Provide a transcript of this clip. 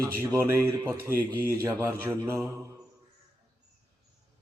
জীবনের পথে এগিয়ে যাবার জন্য।